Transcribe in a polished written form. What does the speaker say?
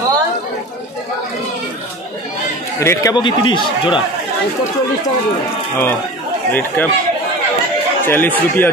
Red ক্যাপও কি 30 জোড়া? 40 টাকা জোড়া। ও, রেড ক্যাপ 40 রুপিয়া।